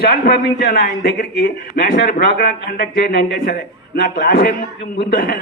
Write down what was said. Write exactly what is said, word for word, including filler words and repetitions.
సార్లు పంపించాను ఆయన దగ్గరికి, master programme conduct చేయండి అంటే, సరే నా క్లాస్ ఏ ముఖ్యం ముందు.